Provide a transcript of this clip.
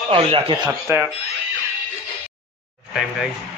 अब जाके खाते हैं। Time guys.